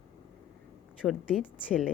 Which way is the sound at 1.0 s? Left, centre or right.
Centre.